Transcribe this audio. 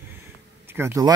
It's got the